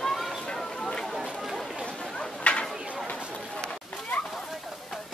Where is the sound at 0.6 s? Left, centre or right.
Centre.